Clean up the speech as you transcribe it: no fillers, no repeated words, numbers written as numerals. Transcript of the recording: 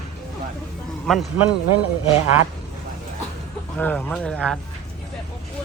มันแออัด เออ มันแออัด แบบอบอุ่น